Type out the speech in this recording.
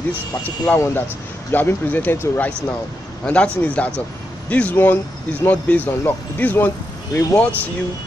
This particular one that you have been presented to right now, and that thing is that this one is not based on luck. This one rewards you.